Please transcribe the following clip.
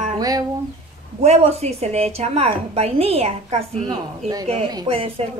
Huevo. Huevo sí se le echa más, vainilla casi, no, y que puede ser.